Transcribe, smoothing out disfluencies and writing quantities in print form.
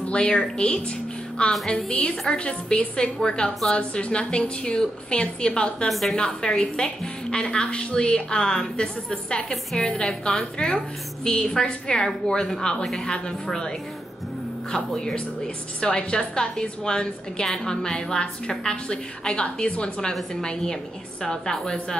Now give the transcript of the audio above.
Layer 8. And these are just basic workout gloves. There's nothing too fancy about them. They're not very thick. And actually, this is the second pair that I've gone through. The first pair, I wore them out, like I had them for like a couple years at least. So I just got these ones again on my last trip. Actually, I got these ones when I was in Miami. So that was